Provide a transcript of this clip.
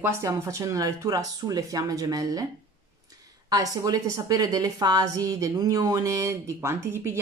Qua stiamo facendo una lettura sulle fiamme gemelle. Ah, e se volete sapere delle fasi dell'unione, di quanti tipi di